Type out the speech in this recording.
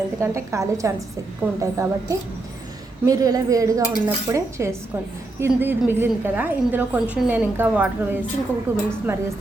ఎందుకంటే ఖాళీ ఛాన్సెస్ ఎక్కువ ఉంటాయి కాబట్టి మీరు ఇలా వేడిగా ఉన్నప్పుడే చేసుకోండి. ఇది మిగిలింది కదా, ఇందులో కొంచెం నేను ఇంకా వాటర్ వేసి ఇంకొక 2 మినిట్స్ మరిగిస్తాను.